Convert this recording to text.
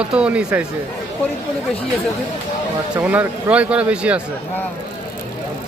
কত উনি চাইছে? খরিদ বলে বেশি আছে। আচ্ছা, ওনার ক্রয় করা বেশি আছে। হ্যাঁ।